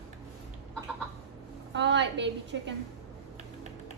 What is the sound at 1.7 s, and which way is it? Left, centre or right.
A woman's voice, right.